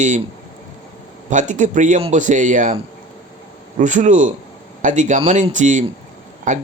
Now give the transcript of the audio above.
పతికి ప్రియంబు సేయ ఋషులు అది గమనించి.